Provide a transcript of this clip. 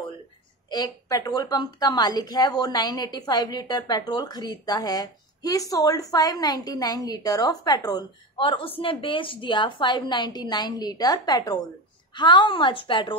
एक petrol pump का मालिक है, वो 985 लीटर पेट्रोल खरीदता है। He sold 599 litre of petrol, और उसने बेच दिया 599 litre petrol. How much petrol